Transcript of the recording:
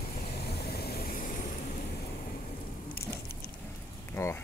Ó.